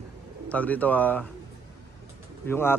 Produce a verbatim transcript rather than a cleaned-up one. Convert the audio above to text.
Tag dito ah, yung